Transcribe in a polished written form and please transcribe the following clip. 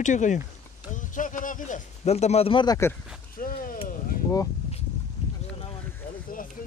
ټیغ یم. دلته مادمر دکر. و.